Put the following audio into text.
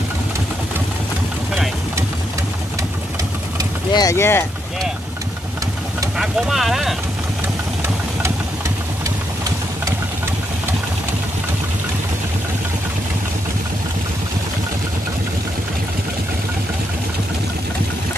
เท่าไหร่ แย่แย่ แย่ ตาโคม่านะ